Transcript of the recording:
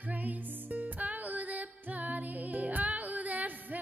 Grace, oh, that body, oh, that face.